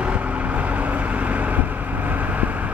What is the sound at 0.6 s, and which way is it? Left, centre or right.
Vehicle, right.